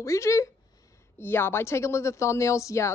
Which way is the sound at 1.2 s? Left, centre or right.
Left.